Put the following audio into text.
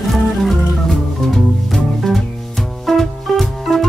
(no speech)